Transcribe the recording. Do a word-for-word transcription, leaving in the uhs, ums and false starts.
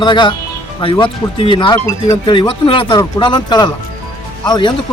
ಮಾಡಿದಾಗ ನಾವು ಇವತ್ತು ಕೊಡ್ತೀವಿ, ನಾಳೆ ಕೊಡ್ತೀವಿ ಅಂತೇಳಿ ಇವತ್ತೂ ಹೇಳ್ತಾರೆ ಅವ್ರು, ಕೊಡಲ್ಲ ಅಂತ ಹೇಳಲ್ಲ. ಆದ್ರೆ ಎಂದು.